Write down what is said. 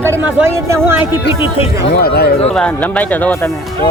ગાડીમાં જોઈએ એટલે હું અહીંથી ફીટી થઈ જાય. લંબાઈ તો જોવો તમે.